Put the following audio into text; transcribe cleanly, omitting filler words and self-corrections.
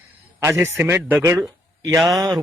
आज हे सिमेंट दगड या.